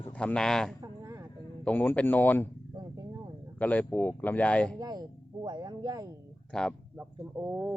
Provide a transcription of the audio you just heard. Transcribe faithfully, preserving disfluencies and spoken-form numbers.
ทำนา ทำหน้าตรงนี้ ตรงนู้นเป็นโนน ตรงนี้เป็นโน่นนะ ก็เลยปลูกลำไย ลำไยกล้วยลำไย ครับ บักสมโอ